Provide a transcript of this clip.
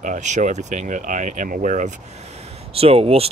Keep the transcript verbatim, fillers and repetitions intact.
uh, show everything that I am aware of. So we'll